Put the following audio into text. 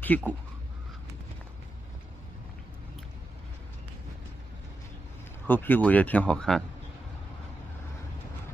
屁股，后屁股也挺好看。